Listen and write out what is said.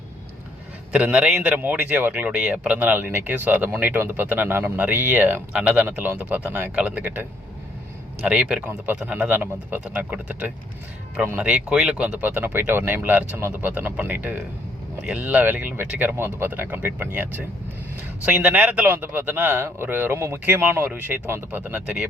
திரு நரேந்திர மோடிஜி அவர்களுடைய பிறந்தநாள் இன்னைக்கு. ஸோ அதை முன்னிட்டு வந்து பார்த்தோன்னா நானும் நிறைய அன்னதானத்தில் வந்து பார்த்தோன்னா கலந்துக்கிட்டு நிறைய பேருக்கு வந்து பார்த்தோன்னா அன்னதானம் வந்து பார்த்தோன்னா கொடுத்துட்டு, அப்புறம் நிறைய கோயிலுக்கு வந்து பார்த்தோன்னா போயிட்டு அவர் நேமில் அர்ச்சனை வந்து பார்த்தோன்னா பண்ணிவிட்டு எல்லா வேலைகளும் வெற்றிகரமாக வந்து பார்த்தோன்னா கம்ப்ளீட் பண்ணியாச்சு. ஸோ இந்த நேரத்தில் வந்து பார்த்தோன்னா ஒரு ரொம்ப முக்கியமான ஒரு விஷயத்தை வந்து பார்த்தோன்னா தெரிய.